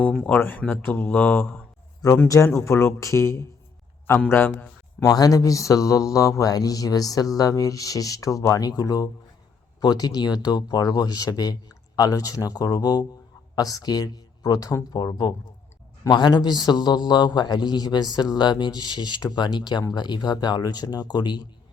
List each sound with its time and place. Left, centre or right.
0.3 s speech: left
2.2 s speech: left
4.3 s speech: left
5.0 s a man's voice: left
16.0 s a man's voice: left